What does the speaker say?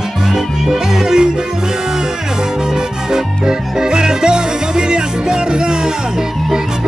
¡Hoy nomás! Para toda la familia Astorga.